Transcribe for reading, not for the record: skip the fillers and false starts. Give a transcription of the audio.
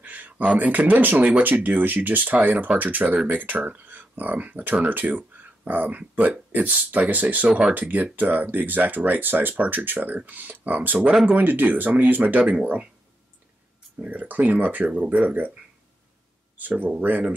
And conventionally, what you do is you just tie in a partridge feather and make a turn or two. But it's, like I say, so hard to get the exact right size partridge feather. So what I'm going to do is I'm going to use my dubbing whorl. I got to clean them up here a little bit. I've got several random